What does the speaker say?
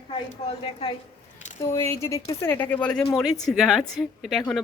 দেখাই, ফল দেখাই। তো এই যে দেখতেছেন, এটাকে বলে যে মরিচ গাছ, এটা এখনো।